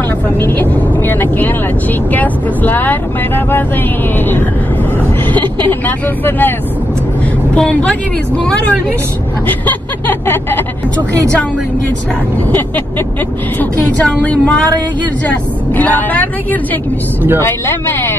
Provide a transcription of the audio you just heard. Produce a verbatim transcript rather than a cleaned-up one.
La familia. Y miren, aquí vienen las chicas, kızlar, merhaba de. Nasılsınız? Bomba gibiyiz. Bunlar ölmüş. Çok heyecanlıyım gençler. Çok heyecanlıyım. Mağaraya gireceğiz. Gülafer de girecekmiş. Öyle mi?